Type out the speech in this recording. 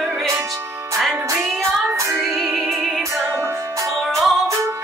Courage, and we are freedom for all the